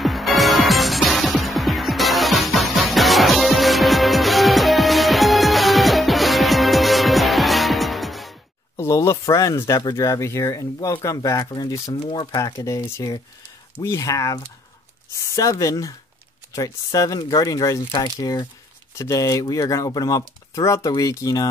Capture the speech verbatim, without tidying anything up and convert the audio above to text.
Alola friends, Dapper Drabby here, and welcome back. We're going to do some more Pack-A-Days here. We have seven, that's right, seven Guardians Rising pack here today. We are going to open them up throughout the week, you know.